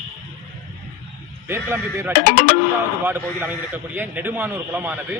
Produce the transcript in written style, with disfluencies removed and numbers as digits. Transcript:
வேர்க்கிளம்பி பேரூராட்சி 1வது வார்டு பகுதியில் அமைந்திருக்கக்கூடிய நெடுமானூர் குளமானது.